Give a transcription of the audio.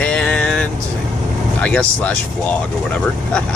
And I guess slash vlog or whatever.